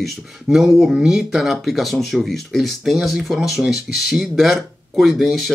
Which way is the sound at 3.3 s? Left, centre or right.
Centre.